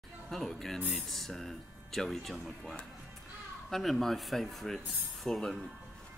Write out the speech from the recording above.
Hello again, it's Joey Joe Maguire. I'm in my favourite Fulham.